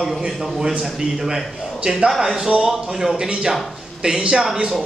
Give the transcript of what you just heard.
永远都不会成立，对不对？简单来说，同学，我跟你讲，等一下你所。